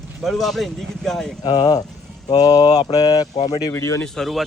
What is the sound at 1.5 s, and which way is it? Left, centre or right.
A man's voice, centre.